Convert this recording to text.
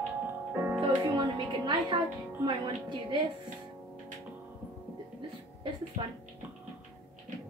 So if you want to make a nice house, you might want to do this. This is fun.